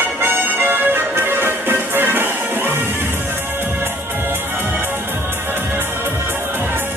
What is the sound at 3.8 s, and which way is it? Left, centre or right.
Music, right.